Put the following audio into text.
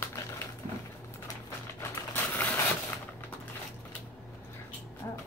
Oh.